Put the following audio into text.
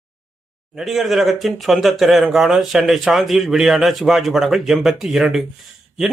நடிகர் திலகத்தின் சொந்த திரையரங்கான சென்னை சாந்தியில் வெளியான சிவாஜி படங்கள் 82.